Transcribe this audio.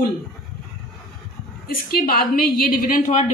इसके बाद में ये डिविडेंड थोड़ा।